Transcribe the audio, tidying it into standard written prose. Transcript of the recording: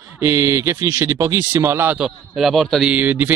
E che finisce di pochissimo al lato della porta di difesa.